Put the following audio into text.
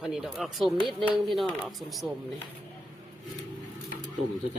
อันนี้ดอกออกส้มนิดนึงพี่น้อง ออกส้มๆ นี่ ต้มใส่กั